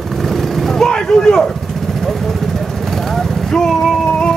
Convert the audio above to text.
Vai, Júnior! Júnior!